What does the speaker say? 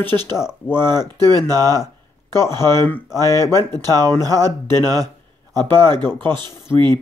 Just at work, doing that. Got home, I went to town, had dinner, a burger, it cost £3.